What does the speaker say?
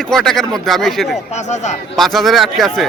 কয় টাকার মধ্যে আমি সেটা 5,000। 5,000-এ আটকে আছে।